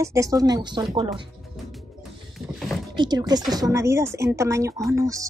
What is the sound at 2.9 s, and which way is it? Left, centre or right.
A woman's voice, centre.